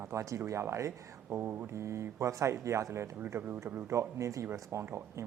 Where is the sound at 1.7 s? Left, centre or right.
Right.